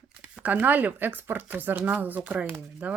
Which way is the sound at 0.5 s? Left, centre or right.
Right.